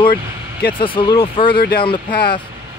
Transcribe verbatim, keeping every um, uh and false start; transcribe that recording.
Lord gets us a little further down the path.